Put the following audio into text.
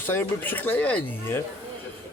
Zostajemy przyklejeni, nie?